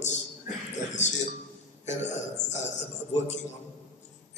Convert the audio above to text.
That is here, working on.